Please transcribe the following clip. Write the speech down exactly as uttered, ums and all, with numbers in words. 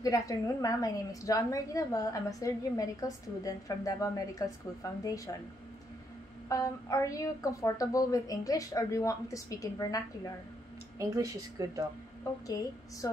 Good afternoon, ma'am. My name is John Martina Val. I'm a third-year medical student from Davao Medical School Foundation. Um, are you comfortable with English or do you want me to speak in vernacular? English is good, doc. Okay, so.